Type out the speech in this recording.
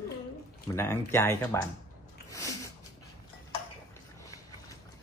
Mình đang ăn chay các bạn.